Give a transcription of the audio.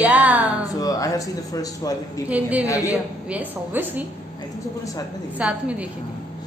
Yeah. So I have seen the first one Hindi medium. Yes, obviously. I think सब ने साथ में देखी। साथ में देखी थी।